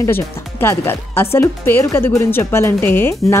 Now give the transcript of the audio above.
ఏంటో చెప్తా. కాదు కాదు, అసలు పేరు కథ గురించి చెప్పాలంటే.